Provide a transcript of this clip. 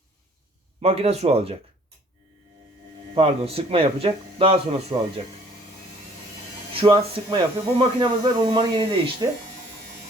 Makine su alacak. Pardon, sıkma yapacak. Daha sonra su alacak. Şu an sıkma yapıyor. Bu makinemizde rulmanı yeni değişti.